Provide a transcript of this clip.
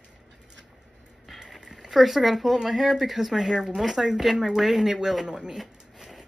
First, I gotta pull up my hair because my hair will most likely get in my way and it will annoy me.